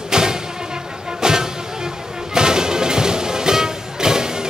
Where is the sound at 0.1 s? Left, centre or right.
Right.